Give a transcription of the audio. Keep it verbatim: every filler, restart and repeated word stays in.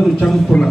Luchamos por la